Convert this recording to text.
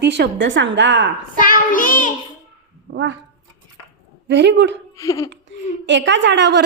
ती शब्द सांगा. सावली. वा, व्हेरी गुड. एका झाडावर.